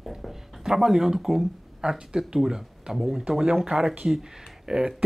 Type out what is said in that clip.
Trabalhando com arquitetura, tá bom? Então ele é um cara que